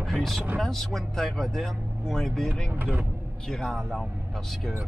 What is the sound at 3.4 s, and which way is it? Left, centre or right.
Speech, centre.